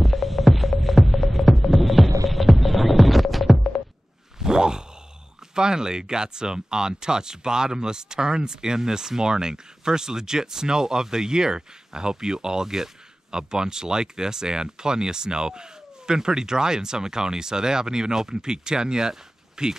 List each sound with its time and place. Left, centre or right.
0.0 s music: centre
4.4 s a sound: centre
5.5 s speech: centre